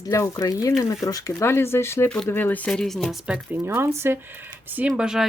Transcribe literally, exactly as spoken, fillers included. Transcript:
Для України ми трошки далі зайшли, подивилися різні аспекти і нюанси. Всім бажаю.